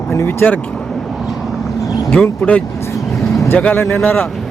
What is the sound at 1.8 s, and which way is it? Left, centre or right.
Vehicle, left.